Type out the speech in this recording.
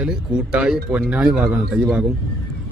കൂട്ടായി പൊന്നാനി ഭാഗമാണ് കേട്ടോ ഈ ഭാഗം.